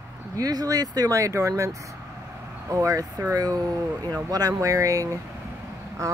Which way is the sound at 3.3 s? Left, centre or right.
Right.